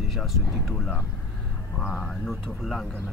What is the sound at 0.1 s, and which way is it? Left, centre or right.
Speech, centre.